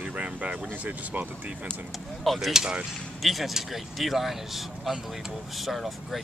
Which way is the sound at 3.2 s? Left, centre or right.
Centre.